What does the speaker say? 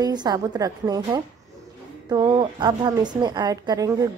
ही साबुत रखने हैं। तो अब हम इसमें ऐड करेंगे।